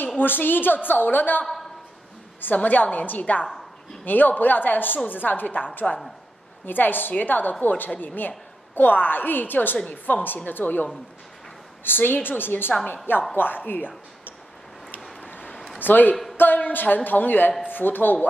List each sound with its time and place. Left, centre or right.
0.2 s a woman's voice: left
2.4 s a woman's voice: left
15.2 s a sound: left
15.8 s a woman's voice: left